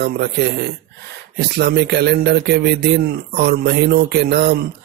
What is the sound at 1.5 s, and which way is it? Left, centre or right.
Speech, right.